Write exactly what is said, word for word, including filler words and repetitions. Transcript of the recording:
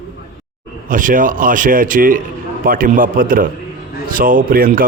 अशा आशयाचे पाठिंबा पत्र सौ प्रियंका.